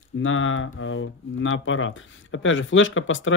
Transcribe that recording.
на аппарат. Опять же, флешка постараюсь.